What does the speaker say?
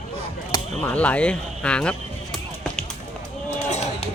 น้ำหมานไหลห่างครับ